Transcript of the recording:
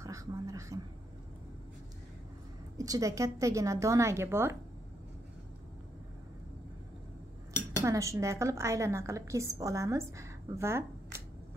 Rohmanir rohim. Ichida kattagina donagi bor. Mana shunday qilib aylana qilib kesib olamiz va.